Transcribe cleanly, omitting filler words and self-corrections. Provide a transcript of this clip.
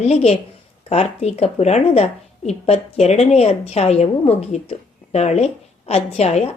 ಅಲ್ಲಿಗೆ ಕಾರ್ತೀಕ ಪುರಾಣದ 22ನೇ ಅಧ್ಯಾಯವು ಮುಗಿಯಿತು. ನಾಳೆ ಅಧ್ಯಾಯ.